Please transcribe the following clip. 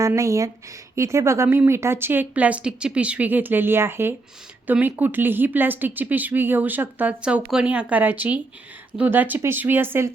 नाही आहेत. इथे बघा, मी मिठाची एक प्लॅस्टिकची पिशवी घेतलेली आहे. तुम्ही कुठलीही प्लॅस्टिकची पिशवी घेऊ शकता, चौकोनी आकाराची. दुधाची पिशवी असेल.